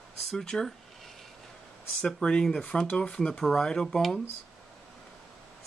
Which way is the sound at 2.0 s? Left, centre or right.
Centre.